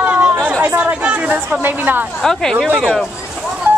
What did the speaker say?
I thought I could do this, but maybe not. Okay, here we go.